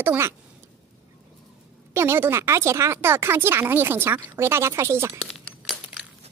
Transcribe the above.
冻烂，并没有冻烂，而且它的抗击打能力很强。我给大家测试一下。